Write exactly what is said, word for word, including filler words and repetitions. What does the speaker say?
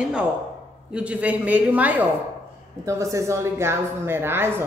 Menor e o de vermelho maior. Então, vocês vão ligar os numerais, ó.